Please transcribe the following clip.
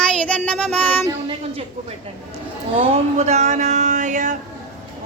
ఇదన్న మమ. కొంచెం ఎక్కువ పెట్టండి. ఓం ఉదానాయ.